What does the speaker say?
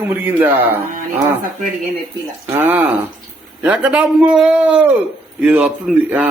మురిగిందా? Separate ఏం తెప్పిలా. ఎక్కడమ్మో ఇది వస్తుంది.